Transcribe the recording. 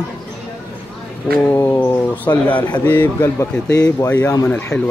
وصلي على الحبيب قلبك يطيب، وأيامنا الحلوة.